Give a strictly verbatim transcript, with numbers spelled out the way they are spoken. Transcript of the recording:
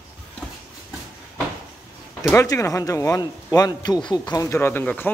들어갈 적에는 한점 one, one, two 훅 카운트라든가.